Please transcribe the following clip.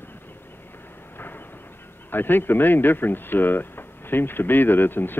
I think the main difference seems to be that it's in